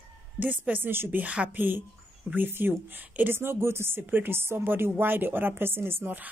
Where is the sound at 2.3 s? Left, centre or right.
Right.